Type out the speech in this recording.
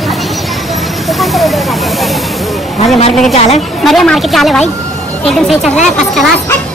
हाँ जी, मार्केट का क्या हाल है? बढ़िया मार्केट क्या हाल है भाई, एकदम सही चल रहा है, फर्स्ट क्लास।